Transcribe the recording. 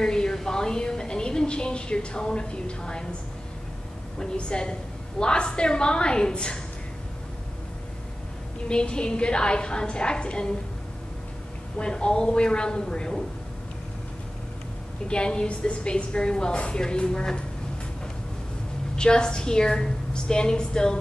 Your volume and even changed your tone a few times when you said, lost their minds. You maintained good eye contact and went all the way around the room. Again, used the space very well up here. You weren't just here, standing still.